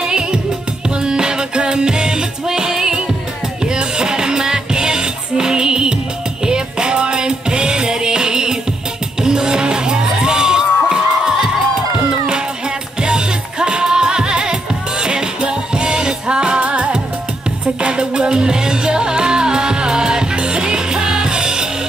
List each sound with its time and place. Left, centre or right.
0.0 s music: right
13.0 s music: right